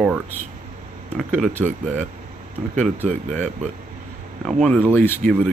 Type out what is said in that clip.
Parts. I could have took that. I could have took that, but I wanted to at least give it a